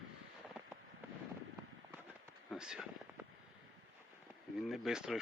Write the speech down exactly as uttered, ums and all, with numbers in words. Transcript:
Ось. Він не швидко.